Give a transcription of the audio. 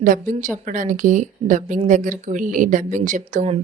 Dubbing చెప్పడానికి dubbing దగ్గరకు వెళ్ళి డబ్బింగ్ చెప్తూ.